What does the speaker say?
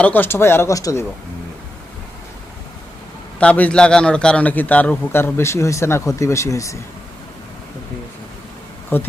আরো কষ্ট পাই, আরো কষ্ট দিব। তাবিজ লাগানোর কারণে কি তার উপকার বেশি হয়েছে না ক্ষতি বেশি হয়েছে? ক্ষতি।